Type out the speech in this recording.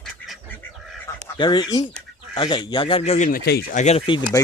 Y'all ready to eat? Okay, y'all gotta go get in the cage. I gotta feed the baby.